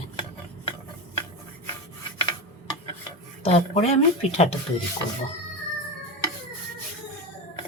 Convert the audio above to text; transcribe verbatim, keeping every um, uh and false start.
তারপরে আমি পিঠাটা তৈরি করব।